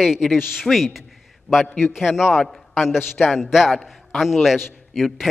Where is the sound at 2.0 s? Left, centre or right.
Centre.